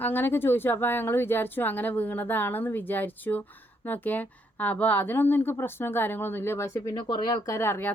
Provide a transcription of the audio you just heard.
അങ്ങനെയൊക്കെ ചോദിച്ചു. അപ്പോൾ ഞങ്ങൾ വിചാരിച്ചു അങ്ങനെ വീണതാണെന്ന് വിചാരിച്ചു എന്നൊക്കെ. അപ്പോൾ അതിനൊന്നും എനിക്ക് പ്രശ്നവും കാര്യങ്ങളൊന്നുമില്ല. പക്ഷെ പിന്നെ കുറേ ആൾക്കാർ അറിയാത്ത.